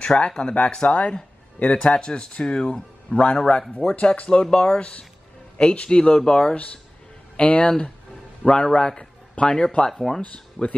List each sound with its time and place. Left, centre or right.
0.0 s speech: centre
4.2 s speech: left
6.5 s a man's voice: left; by 10.2 s centre
10.2 s speech: left